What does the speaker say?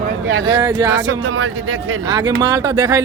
এই যে আগে মালটি দেখে আগে মালটা দেখাই।